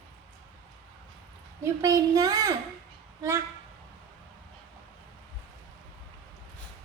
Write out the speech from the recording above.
อยู่เป็นนะ ละ